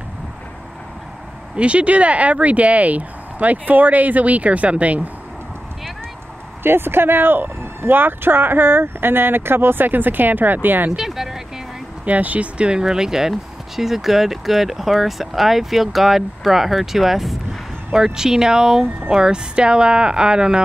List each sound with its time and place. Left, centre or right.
1.6 s speech: right
6.6 s speech: right
11.0 s a sound: centre
12.0 s speech: right
12.8 s speech: centre
17.9 s speech: centre